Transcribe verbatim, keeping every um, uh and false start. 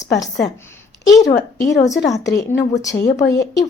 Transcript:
స్పర్శ. ఈ రో ఈరోజు రాత్రి నువ్వు చేయబోయే ఈ.